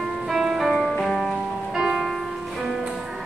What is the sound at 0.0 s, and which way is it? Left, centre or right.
Music, centre.